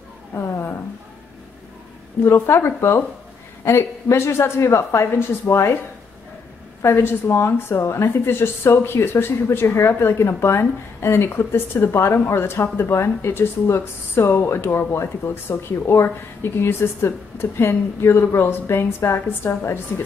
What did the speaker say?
Little fabric bow, and it measures out to be about 5 inches wide, 5 inches long. So, and I think this is just so cute, especially if you put your hair up like in a bun and then you clip this to the bottom or the top of the bun. It just looks so adorable. I think it looks so cute. Or you can use this to pin your little girl's bangs back and stuff. I just think it's